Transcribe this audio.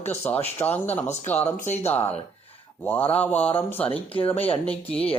சாஷ்டாங்க நமஸ்காரம் செய்தார். வாராவாரம் சனிக்கிழமை அன்னைக்கு.